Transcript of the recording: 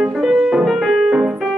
(no speech)